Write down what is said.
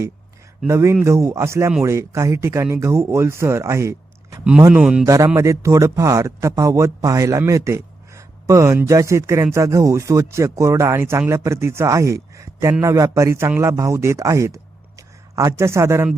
नवीन गहू असल्यामुळे काही ठिकाणी गहू ओलसर आहे, म्हणून दरामध्ये थोडंफार तफावत पाहायला मिळते. पण ज्या शेतकऱ्यांचा गहू स्वच्छ, कोरडा आणि चांगल्या प्रतीचा आहे, त्यांना व्यापारी चांगला भाव देत आहेत. आजच्या साधारण.